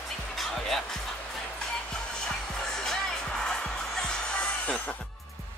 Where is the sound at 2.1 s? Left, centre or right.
Centre.